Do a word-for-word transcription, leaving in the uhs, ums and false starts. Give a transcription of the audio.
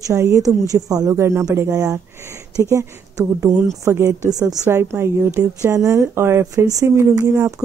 चाहिए तो मुझे फॉलो करना पड़ेगा यार, ठीक है। तो don't forget to subscribe my YouTube channel और फिर से मिलूंगी मैं आपको।